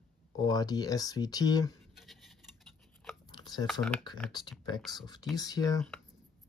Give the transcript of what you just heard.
Or the SVT. Let's have a look at the backs of these here.